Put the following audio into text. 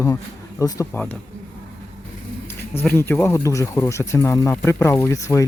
Листопада. Зверніть увагу, дуже хороша ціна на приправу від своєї.